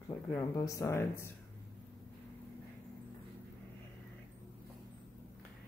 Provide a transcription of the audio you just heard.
Like they're on both sides.